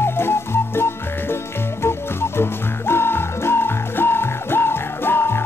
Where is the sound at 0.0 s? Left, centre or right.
Left.